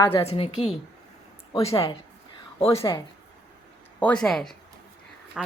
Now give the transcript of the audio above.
কাজ আছে নাকি? ও স্যার, ও স্যার, ও স্যার।